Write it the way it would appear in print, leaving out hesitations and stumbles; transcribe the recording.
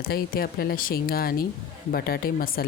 आता इथे आपल्याला शेंगा आणि बटाटे मसाले.